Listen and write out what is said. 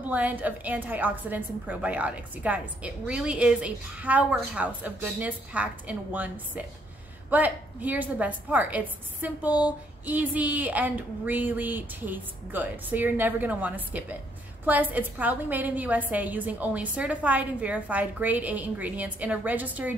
Blend of antioxidants and probiotics. You guys, it really is a powerhouse of goodness packed in one sip. But here's the best part. It's simple, easy, and really tastes good. So you're never gonna wanna skip it. Plus, it's proudly made in the USA using only certified and verified grade A ingredients in a registered